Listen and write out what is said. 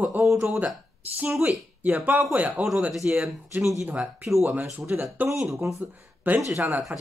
欧洲的新贵，也包括呀欧洲的这些殖民集团，譬如我们熟知的东印度公司，本质上呢，它。